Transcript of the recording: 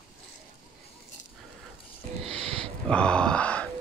Ah.